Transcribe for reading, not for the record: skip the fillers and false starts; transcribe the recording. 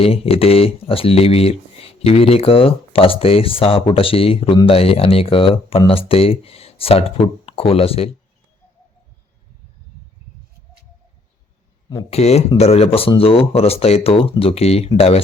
येथे असलेली विहीर, ही विहीर एक 5 ते 6 फूट अशी रुंद आहे आणि एक 50 ते 60 फूट खोल असेल. मुख्य दरवाजापासून जो रस्ता येतो, जो की डाव्या.